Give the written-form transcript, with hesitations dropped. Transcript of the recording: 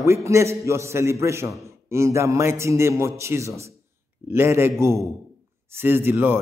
Witness your celebration in the mighty name of Jesus. Let it go, says the Lord.